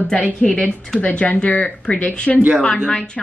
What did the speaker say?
Dedicated to the gender predictions on my channel.